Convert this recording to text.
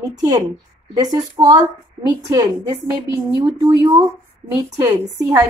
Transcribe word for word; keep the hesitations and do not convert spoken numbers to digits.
Methane. This is called methane. This may be new to you. Methane. See how.